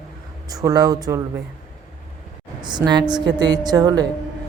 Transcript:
ছোলাও চলবে। স্ন্যাক্স খেতে ইচ্ছা হলে।